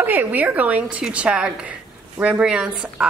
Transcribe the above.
Okay, we are going to check Rembrandt's